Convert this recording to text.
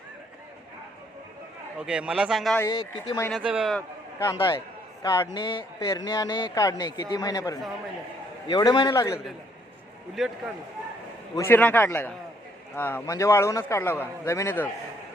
Okay, मला सांगा, हे किती महिन्याचं कांदा आहे? काढणे, पेरणी आणि काढणे किती महिन्यापर्यंत? एवढे महिने लागले का? लेट काढला. उशिरा काढला का? हां, म्हणजे वाळवूनच काढला का जमिनीतच?